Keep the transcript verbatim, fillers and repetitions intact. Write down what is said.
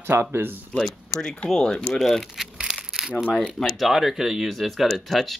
Laptop is like pretty cool. It would have, you know, my, my daughter could have used it. It's got a touch